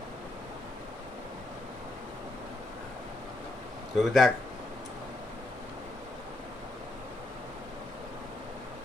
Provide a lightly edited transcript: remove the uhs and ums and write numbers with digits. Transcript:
Sounpadahk.